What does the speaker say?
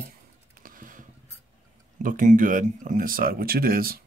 looking good on this side, which it is.